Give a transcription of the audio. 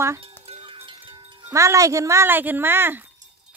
มาไล่ขึ้นมา ไล่ขึ้นมา